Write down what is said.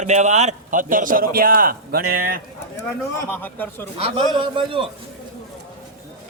બે વાર 1700 રૂપિયા ગણે. આ બાજુ, આ બાજુ.